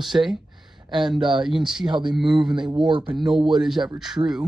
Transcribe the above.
Say, and you can see how they move and they warp, and no wood is ever true.